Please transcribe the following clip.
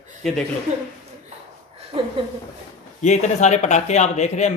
ये देख लो, ये इतने सारे पटाखे आप देख रहे हैं।